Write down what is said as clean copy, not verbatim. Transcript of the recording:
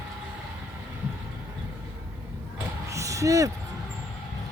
Shit.